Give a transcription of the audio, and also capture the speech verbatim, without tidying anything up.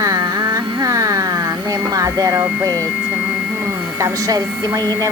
Ага, нема де робить. Мгм, там шерсті мої не.